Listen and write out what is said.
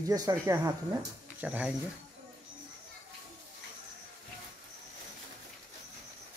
विजय sir के हाथ में चढ़ाएंगे।